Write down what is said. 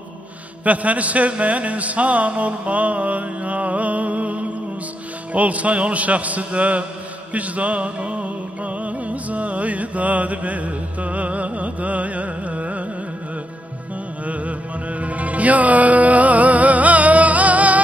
Vətəni sevməyən insan olmaz. Olsa yol şəxsi də vicdan olmaz. Ay dad bedadaya aman. Ya.